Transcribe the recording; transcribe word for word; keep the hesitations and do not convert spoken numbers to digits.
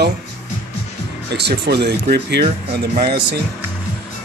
Except for the grip here and the magazine.